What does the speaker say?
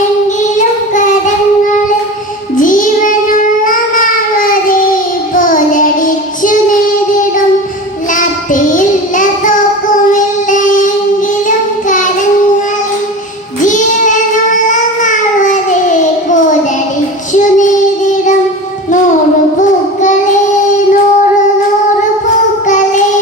എങ്കിലും കരങ്ങളിൽ ജീവനുള്ള നാൾ വരെ പോരടിച്ചു നേരിടും. ലാത്തിയില്ല തോക്കുമില്ല എങ്കിലും കരങ്ങളിൽ ജീവനുള്ള നാൾ വരെ പോരടിച്ചു നേരിടും. നൂറ് പൂക്കളെ, നൂറ് നൂറ് പൂക്കളെ.